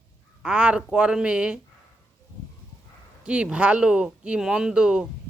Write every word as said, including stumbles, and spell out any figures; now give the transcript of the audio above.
আর কর্মে কি ভালো কি মন্দ।